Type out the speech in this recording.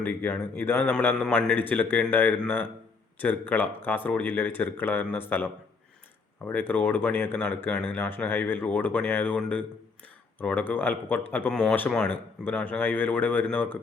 ിരിക്കുകയാണ്. ഇതാണ് നമ്മളന്ന് മണ്ണിടിച്ചിലൊക്കെ ഉണ്ടായിരുന്ന ചെർക്കള, കാസർഗോഡ് ജില്ലയിലെ ചെർക്കള എന്ന സ്ഥലം. അവിടെയൊക്കെ റോഡ് പണിയൊക്കെ നടക്കുകയാണ്. നാഷണൽ ഹൈവേയിൽ റോഡ് പണിയായതുകൊണ്ട് റോഡൊക്കെ അല്പം മോശമാണ്. ഇപ്പോൾ നാഷണൽ ഹൈവേയിലൂടെ വരുന്നവർക്കൊക്കെ.